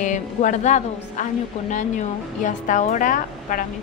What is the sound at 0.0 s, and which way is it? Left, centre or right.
A woman's voice, left.